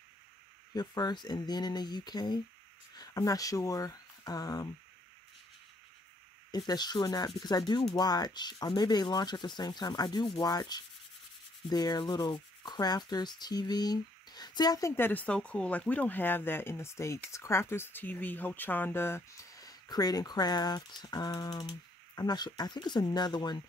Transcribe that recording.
Here first and then in the UK. I'm not sure if that's true or not, because I do watch, or maybe they launch at the same time. I do watch their little Crafters TV. See, I think that is so cool. Like, we don't have that in the States. Crafters TV, Hochanda, Create and Craft. I'm not sure. I think it's another one.